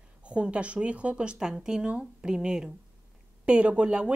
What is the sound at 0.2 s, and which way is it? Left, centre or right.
A woman's voice, right.